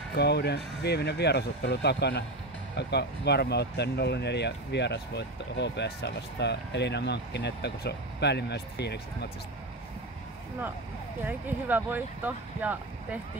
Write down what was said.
Kauden viimeinen vierasottelu takana. Aika varma ottaen 0-4 vierasvoitto HPS vastaan Elina Mankkinen, että kun se on päällimmäiset fiilikset matsista? No, tietenkin hyvä voitto ja tehtiin.